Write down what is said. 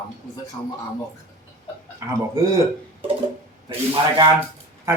พูดสักคำว่าอามบอก อาบอกคือ แต่อิ่มมารายการ